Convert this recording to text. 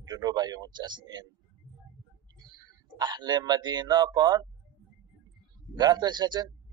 جنوبا یونگ چس اِن۔ اہل مدینہ پن گا تا شچن۔